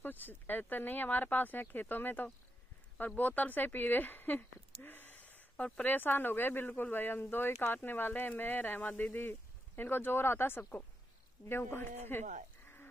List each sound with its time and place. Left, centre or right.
0.0 s speech: left